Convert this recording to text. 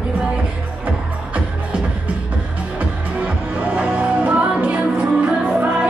Walking through the fire.